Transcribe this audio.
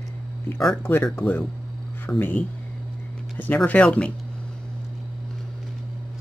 The art glitter glue, for me, has never failed me.